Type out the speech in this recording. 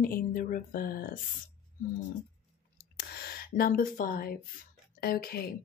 In the reverse. Number 5. Okay.